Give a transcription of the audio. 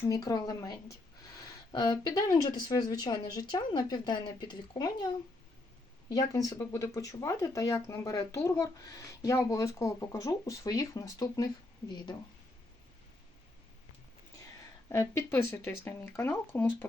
Мікроелементів. Піде він жити своє звичайне життя на південне підвіконня. Як він себе буде почувати та як набере тургор, я обов'язково покажу у своїх наступних відео. Підписуйтесь на мій канал, кому сподобається.